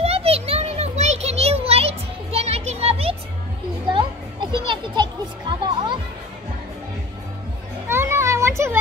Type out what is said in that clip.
Rub it. No, no, no, wait. Can you wait? Then I can rub it. Here you go. I think you have to take this cover off. No, I want to.